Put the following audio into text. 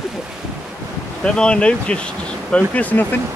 Don't mind Luke, just focus, nothing.